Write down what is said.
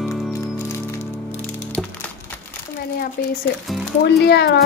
तो मैंने यहाँ पे इसे खोल लिया और।